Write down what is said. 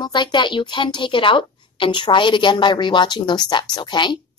Look like that, you can take it out and try it again by rewatching those steps, okay?